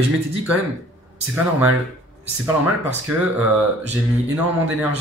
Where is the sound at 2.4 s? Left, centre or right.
Centre.